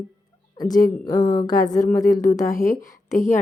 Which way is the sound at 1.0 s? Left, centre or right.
Centre.